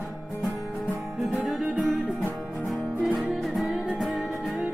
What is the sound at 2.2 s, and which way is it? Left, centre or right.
Music, centre.